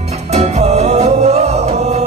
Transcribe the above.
Oh.